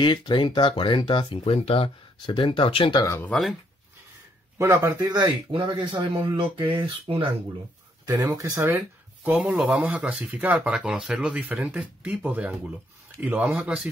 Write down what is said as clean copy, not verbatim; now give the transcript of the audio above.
30, 40, 50, 70, 80 grados, ¿vale? Bueno, a partir de ahí, una vez que sabemos lo que es un ángulo, tenemos que saber cómo lo vamos a clasificar para conocer los diferentes tipos de ángulos. Y lo vamos a clasificar.